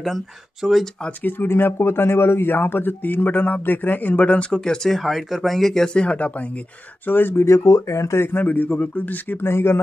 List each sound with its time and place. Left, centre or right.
0.0 s speech: centre
1.2 s speech: left
4.5 s speech: centre
6.0 s speech: left
7.1 s speech: left
7.4 s speech: left
8.2 s speech: left
9.5 s speech: left